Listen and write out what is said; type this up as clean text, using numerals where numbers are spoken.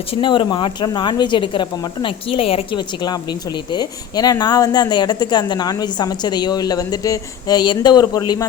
சின்ன ஒரு மாற்றம், நான்வெஜ் எடுக்கிறப்ப மட்டும் நான் கீழே இறக்கி வச்சுக்கலாம் அப்படின்னு சொல்லிட்டு. ஏன்னா நான் வந்து அந்த இடத்துக்கு அந்த நான்வெஜ் சமைச்சதையோ இல்லை வந்துட்டு எந்த ஒரு பொருளையுமே.